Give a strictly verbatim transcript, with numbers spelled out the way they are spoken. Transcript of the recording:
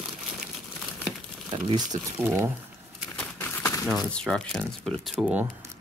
At least a tool. No instructions, but a tool.